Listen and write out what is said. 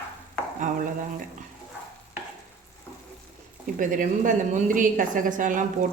அவ்வளோதாங்க. இப்போ இது ரொம்ப அந்த முந்திரி கசகசாலாம் போட்டு.